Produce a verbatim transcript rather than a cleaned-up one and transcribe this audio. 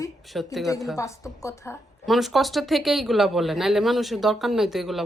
সত্যি কথা, বাস্তব কথা। মানুষ কষ্ট থেকে এইগুলা বলে, নাইলে মানুষের দরকার নাই তো এগুলা।